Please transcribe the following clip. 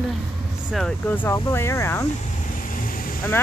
So it goes all the way around. I'm